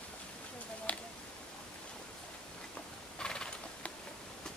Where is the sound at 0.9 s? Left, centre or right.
Left.